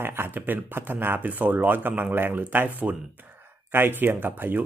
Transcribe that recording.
อาจจะเป็นพัฒนาเป็นโซนร้อนกำลังแรงหรือไต้ฝุ่น ใกล้เคียงกับพายุ